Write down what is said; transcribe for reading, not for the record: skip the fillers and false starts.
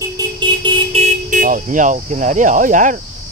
Oh, hinya kina ri, oh, यार।